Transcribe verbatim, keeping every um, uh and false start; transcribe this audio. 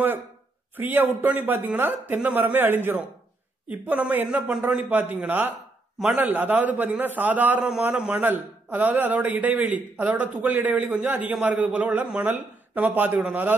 ஃப்ரீயா விட்டோன்னு பார்த்தீங்கன்னா தென்னை மரமே அழிஞ்சிரும். இப்போ நம்ம என்ன பண்றோம்னு பார்த்தீங்கன்னா மணல், அதாவது பார்த்தீங்கன்னா சாதாரணமான மணல், அதாவது அதோட இடைவெளி, அதோட துகள் இடைவெளி கொஞ்சம் அதிகமாக இருக்கிறது போல உள்ள மணல் நம்ம பார்த்துக்கிடணும். அதாவது.